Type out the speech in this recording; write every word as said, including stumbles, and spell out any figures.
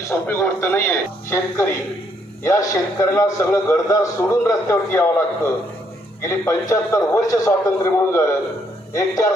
सोपी गोष्ट नाहीये. शेतकरी, या शेतकऱ्याला सगळं घरदार सोडून रस्त्यावरती यावं लागतं. गेली पंच्याहत्तर वर्ष स्वातंत्र्य म्हणून झालं. एक चार.